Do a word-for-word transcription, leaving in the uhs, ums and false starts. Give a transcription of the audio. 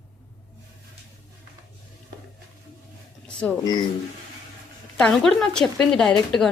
So ఉమ్. తను కూడా నాకు చెప్పింది డైరెక్ట్గా.